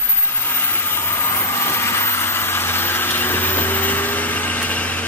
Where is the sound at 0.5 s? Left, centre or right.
Left.